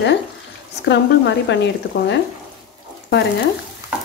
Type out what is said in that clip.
Scramble மாதிரி பண்ணி எடுத்துக்கோங்க. பாருங்கள்.